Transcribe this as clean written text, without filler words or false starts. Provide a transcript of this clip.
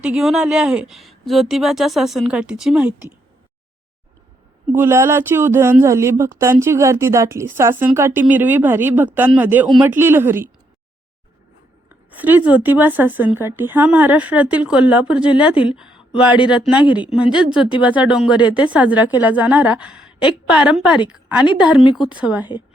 घेऊन आले आहे ज्योतिबाच्या सासनकाठीची माहिती. गुलालाची उधळण झाली, भक्तांची गर्दी दाटली, सासनकाठी मिरवी भारी, भक्तांमध्ये उमटली लहरी. श्री ज्योतिबा सासनकाठी हा महाराष्ट्रातील कोल्हापूर जिल्ह्यातील वाडी रत्नागिरी म्हणजेच ज्योतिबाचा डोंगर येथे साजरा केला जाणारा एक पारंपरिक आणि धार्मिक उत्सव आहे.